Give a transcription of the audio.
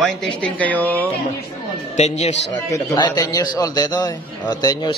Wine tasting kayo. 10 years. Ay, 10 years old dito eh. Oh, 10 years.